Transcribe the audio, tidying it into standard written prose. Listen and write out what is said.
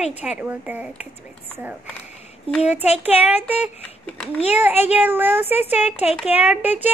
Chat with the Christmas. So you take care of you and your little sister take care of the.